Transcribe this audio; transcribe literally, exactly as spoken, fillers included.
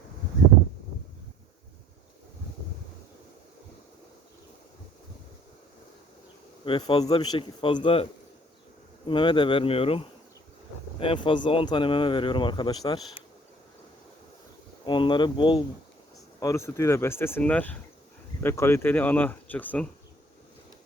Ve fazla bir şey fazla meme de vermiyorum. En fazla on tane meme veriyorum arkadaşlar. Onları bol arı sütüyle beslesinler ve kaliteli ana çıksın.